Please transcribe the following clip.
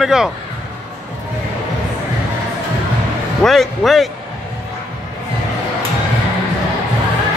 To go. Wait, wait.